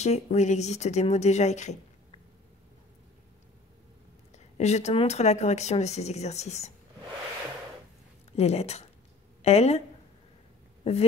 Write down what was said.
Où il existe des mots déjà écrits. Je te montre la correction de ces exercices. Les lettres L, V.